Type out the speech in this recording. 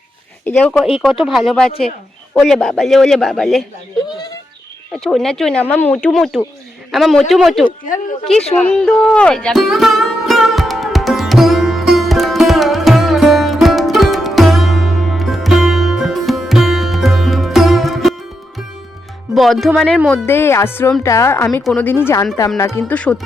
এই দেখো, এই কত ভালোবাসে। ওলে বাবালে, ওলে বাবালে, চোনা চোনা, আমার মোটু মোটু, আমার মোটু মোটু, কি সুন্দর। বর্ধমানের মধ্যে এই আশ্রমটা আমি কোনোদিনই জানতাম না, কিন্তু সত্যি।